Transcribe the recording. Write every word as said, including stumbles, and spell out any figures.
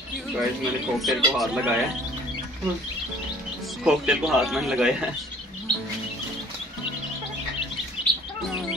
Guys मैंने cocktail को हाथ लगाया है, कॉकटेल को हाथ मैंने लगाया है।